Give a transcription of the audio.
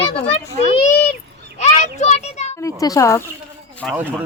দিচ্ছে সব।